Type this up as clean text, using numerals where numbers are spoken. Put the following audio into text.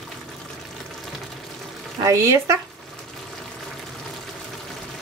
Ahí está.